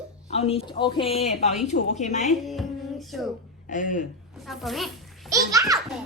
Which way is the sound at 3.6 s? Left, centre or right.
Left.